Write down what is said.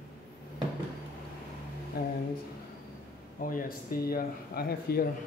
And oh yes, the I have here